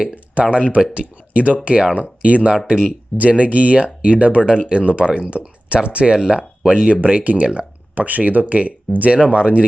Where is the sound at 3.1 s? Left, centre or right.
Right.